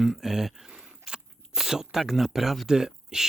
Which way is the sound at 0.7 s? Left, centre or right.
Centre.